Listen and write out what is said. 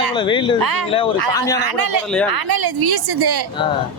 இவ்வளவு வெயில் இருக்கீங்களே, ஒரு சாமியானா கூட போடலையா? அனல் வீசுது.